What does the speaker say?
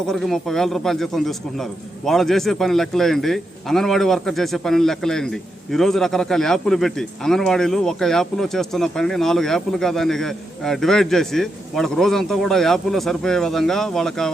ఒకరికి 30,000 రూపాయల జీతం తీసుకుంటున్నారు. వాళ్ళు చేసే పని లెక్కలేయండి, అంగన్వాడీ వర్కర్ చేసే పనిని లెక్కలేయండి. ఈరోజు రకరకాల యాప్లు పెట్టి అంగన్వాడీలు ఒక యాప్లో చేస్తున్న పనిని 4 యాప్లుగా దాన్ని డివైడ్ చేసి వాళ్ళకి రోజంతా కూడా యాప్లో సరిపోయే విధంగా వాళ్ళకి.